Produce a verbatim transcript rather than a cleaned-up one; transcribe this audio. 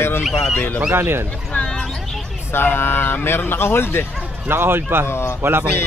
Meron pa available. Magkano yan? Sa meron naka-hold eh. Naka-hold pa. Wala pang Oo, kasi.